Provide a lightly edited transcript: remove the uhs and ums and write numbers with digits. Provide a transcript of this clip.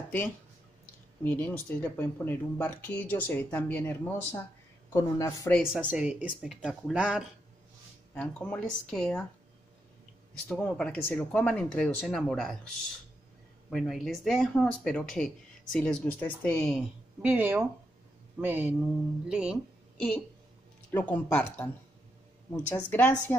Miren, ustedes le pueden poner un barquillo, se ve también hermosa. Con una fresa se ve espectacular. Vean cómo les queda. Esto como para que se lo coman entre dos enamorados. Bueno, ahí les dejo. Espero que si les gusta este video me den un link y lo compartan. Muchas gracias.